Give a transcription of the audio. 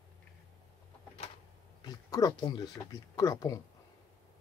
びっくらぽんですよ、びっくらぽん。